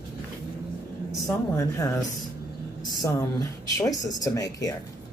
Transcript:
Someone has some choices to make here.